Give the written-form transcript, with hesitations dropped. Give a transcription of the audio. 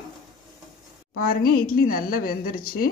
பாருங்கள், இட்லி நல்லா வெந்துருச்சு.